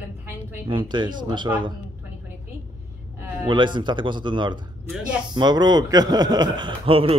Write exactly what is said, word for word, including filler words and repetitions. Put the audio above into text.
الامتحان ألفين وتلاتة وعشرين ممتاز، ما شاء الله. ألفين وتلاتة وعشرين. وال license بتاعتك وصلت النهارده؟ Yes. مبروك مبروك.